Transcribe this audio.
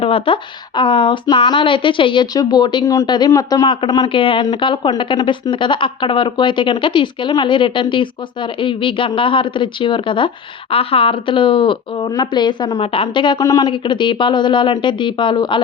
తర్వాత స్నానాలు అయితే చెయ్యొచ్చు. బోటింగ్ ఉంటుంది. మొత్తం అక్కడ మనకి వెనకాల కొండ కనిపిస్తుంది కదా, అక్కడ వరకు అయితే కనుక తీసుకెళ్ళి మళ్ళీ రిటర్న్ తీసుకొస్తారు. ఇవి గంగా హారతులు ఇచ్చేవారు కదా, ఆ హారతులు ఉన్న ప్లేస్ అనమాట. అంతేకాకుండా మనకి ఇక్కడ దీపాలు వదలాలంటే దీపాలు.